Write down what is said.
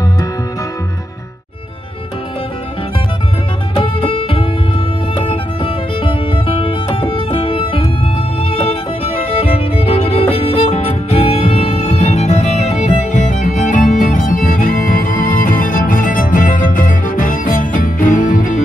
(no speech)